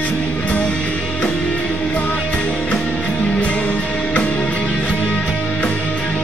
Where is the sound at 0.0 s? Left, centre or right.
Left.